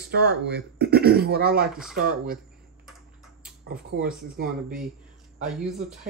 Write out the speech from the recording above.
Start with, what I like to start with, of course, is going to be, I use a